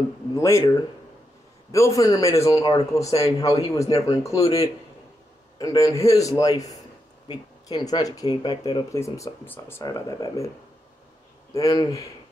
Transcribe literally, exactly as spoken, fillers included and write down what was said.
Later, Bill Finger made his own article saying how he was never included, and then his life became tragic. Can you back that up, please? I'm, so, I'm sorry, sorry about that, Batman. Then.